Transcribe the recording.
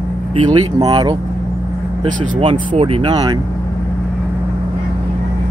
Elite model. This is 149.